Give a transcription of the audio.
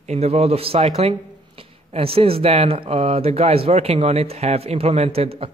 in the world of cycling. And since then, the guys working on it have implemented a